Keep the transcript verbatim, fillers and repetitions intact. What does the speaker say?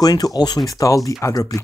Going to also install the other application.